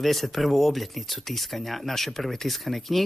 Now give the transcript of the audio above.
41. obljetnicu tiskanja naše prve tiskane knjige.